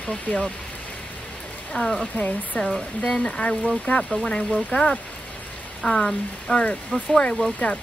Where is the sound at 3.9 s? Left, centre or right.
Left.